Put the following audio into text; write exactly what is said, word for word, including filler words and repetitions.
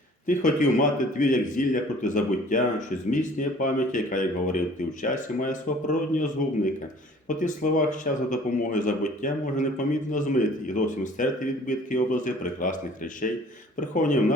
Ти хотів мати твір як зілля проти забуття, що зміцнює пам'ять, яка, як говорив ти в часі, має свого природнього згубника. По тих словах час за допомогою забуття може непомітно змити і зовсім стерти відбитки і образи прекрасних речей, приховані в.